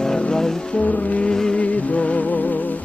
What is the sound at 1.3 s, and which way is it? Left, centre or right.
Vehicle, centre.